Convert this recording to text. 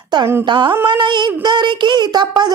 తంటా మన ఇద్దరికి తప్పదు.